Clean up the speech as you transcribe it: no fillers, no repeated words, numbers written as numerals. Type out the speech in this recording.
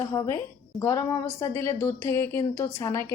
হবে। গরম অবস্থা দিলে দুধ থেকে কিন্তু ছানা।